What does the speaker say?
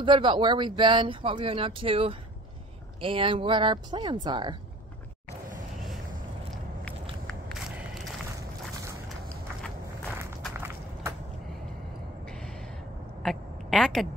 A bit about where we've been, what we've been up to, and what our plans are.